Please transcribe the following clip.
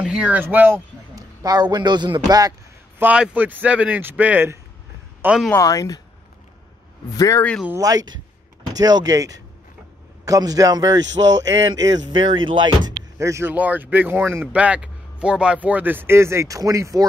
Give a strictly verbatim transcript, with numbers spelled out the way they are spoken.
Here as well. Power windows in the back. Five foot seven inch bed, unlined, very light tailgate. Comes down very slow and is very light. There's your large bighorn in the back, four by four. This is a twenty-four.